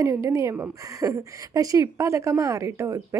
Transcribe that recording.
അനുവിന്റെ നിയമം. പക്ഷേ ഇപ്പം അതൊക്കെ മാറിട്ടോ. ഇപ്പം.